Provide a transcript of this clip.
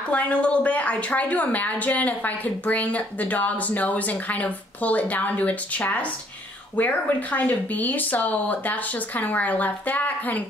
Line a little bit. I tried to imagine if I could bring the dog's nose and kind of pull it down to its chest, where it would kind of be. So that's just kind of where I left that, kind of.